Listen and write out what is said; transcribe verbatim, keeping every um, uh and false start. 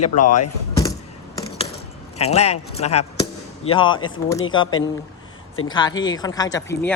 รียบร้อย แข็งแรงนะครับ ยี่ห้อ S Wood นี่ก็เป็นสินค้าที่ค่อนข้างจะพรีเมียม